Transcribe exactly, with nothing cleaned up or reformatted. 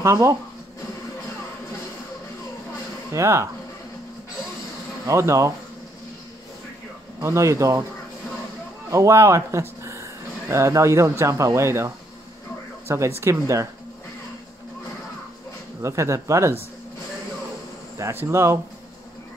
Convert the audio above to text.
Combo? Yeah. Oh no. Oh no, you don't. Oh wow, I missed. Uh, no, you don't jump away though. It's okay, just keep him there. Look at the buttons. Dashing low.